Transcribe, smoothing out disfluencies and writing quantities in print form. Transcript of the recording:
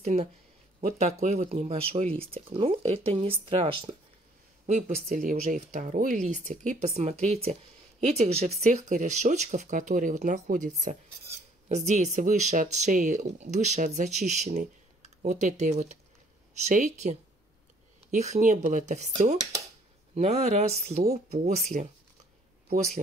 Вот такой вот небольшой листик. Ну, это не страшно. Выпустили уже и второй листик. И посмотрите, этих же всех корешочков, которые вот находятся здесь выше от шеи, выше от зачищенной вот этой вот шейки, их не было. Это все наросло после.